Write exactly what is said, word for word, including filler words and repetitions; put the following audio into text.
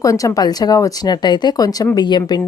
కొంచెం పల్చగా వచ్చినట్టయితే కొంచెం బియ్యం పిండి.